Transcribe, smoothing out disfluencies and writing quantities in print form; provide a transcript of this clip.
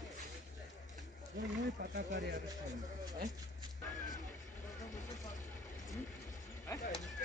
Նույն պատակարի առաջին։